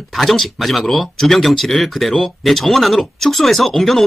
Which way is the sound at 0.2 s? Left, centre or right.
Centre.